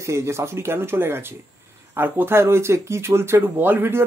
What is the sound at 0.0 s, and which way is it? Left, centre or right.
Speech, right.